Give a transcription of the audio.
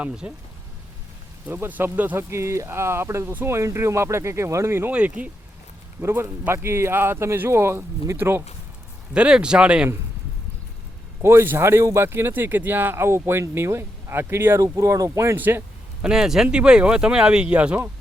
છે, બરોબર. શબ્દ થકી આ આપણે તો શું ઇન્ટરવ્યૂમાં આપણે કંઈ કંઈ વર્ણવી ન એકી, બરોબર. બાકી આ તમે જુઓ મિત્રો, દરેક ઝાડ એમ કોઈ ઝાડ એવું બાકી નથી કે ત્યાં આવો પોઈન્ટ નહીં હોય. આ કીડિયારું પુરવાનો પોઈન્ટ છે. અને જયંતિભાઈ, હવે તમે આવી ગયા છો.